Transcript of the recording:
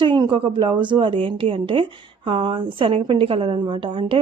ఇంకొక బ్లౌజు అదేంటి అంటే శనగపిండి కలర్ అనమాట. అంటే.